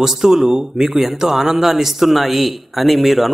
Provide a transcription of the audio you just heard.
వస్తువులు మీకు ఎంతో ఆనందాన్ని ఇస్తున్నాయి అని మీరు.